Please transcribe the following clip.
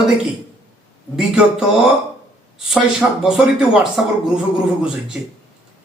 দেখি, বিগত 6-7 বছর ইতে হোয়াটসঅ্যাপর গ্রুপে গ্রুপে গুজইজ্জে।